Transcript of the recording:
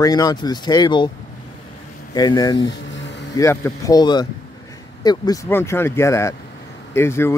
Bring it onto this table, and then you'd have to pull the, it was what I'm trying to get at, is it